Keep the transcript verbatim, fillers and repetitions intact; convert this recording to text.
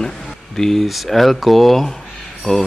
This elko. Oh.